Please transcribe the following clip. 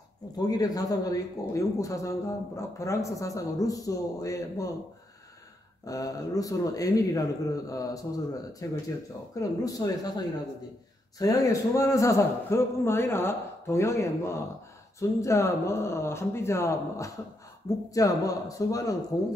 독일의 사상가도 있고 영국 사상가, 프랑스 사상가, 루소의 루소는 에밀이라는 그런 소설을 책을 지었죠. 그런 루소의 사상이라든지 서양의 수많은 사상, 그것뿐만 아니라 동양의 뭐 순자, 뭐 한비자, 뭐 묵자, 뭐 수많은.